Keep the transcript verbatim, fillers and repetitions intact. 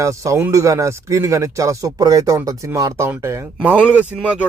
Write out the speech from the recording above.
Sound గానీ screen గానీ చాలా సూపర్ గా అయితే ఉంటది సినిమా ఆడుతా ఉంటే. మామూలుగా సినిమా.